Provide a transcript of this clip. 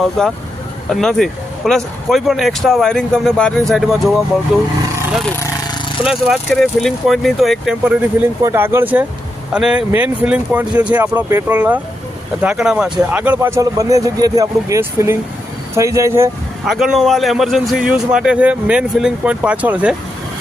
મળતા નથી. પ્લસ કોઈ પણ એક્સ્ટ્રા વાયરિંગ તમને બહારની સાઈડમાં જોવા મળતું નથી. પ્લસ વાત કરીએ ફિલિંગ પોઈન્ટની, તો એક temporary feeling point આગળ છે અને main feeling point જે છે આપણો પેટ્રોલના ઢાંકણામાં છે. આગળ પાછળ બંને જગ્યાએથી આપણું ગેસ ફિલિંગ થઈ જાય છે. આગળનો વાલ એમરજન્સી યુઝ માટે છે, main feeling point પાછળ છે.